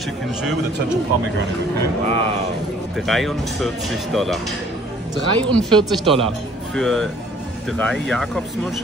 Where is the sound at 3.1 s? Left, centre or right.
Centre.